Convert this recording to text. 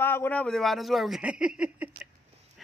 Aku na, di ba, na suai.